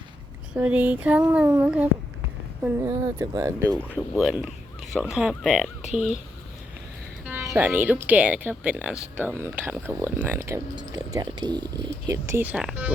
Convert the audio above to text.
สวัสดีอีกครั้งหนึ่งนะครับ วันนี้เราจะมาดูขบวน 258 ที่ สถานีลูกแก่นะครับ เป็นอัลสตอมทำขบวนมานะครับหลังจากที่คลิปที่3